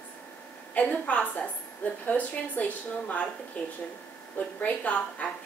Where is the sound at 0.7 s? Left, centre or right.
Left.